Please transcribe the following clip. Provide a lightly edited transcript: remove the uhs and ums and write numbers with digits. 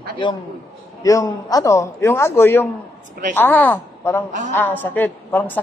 Yung agoy, yung Expression. Parang sakit, parang sakit.